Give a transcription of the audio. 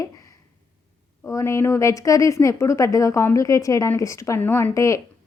నేను వెజ్ కర్రీస్ని ఎప్పుడూ పెద్దగా కాంప్లికేట్ చేయడానికి ఇష్టపడను. అంటే.